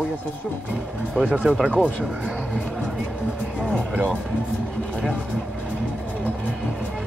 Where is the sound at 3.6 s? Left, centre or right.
Right.